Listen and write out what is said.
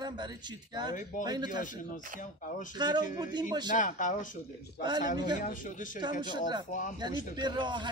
برای چیتگر. برای باغ گیاه‌شناسی هم قرار شده. قرار بود این باشه. نه، قرار شده. و بله، طراحی هم شده، شرکت آفا هم یعنی به راحتی.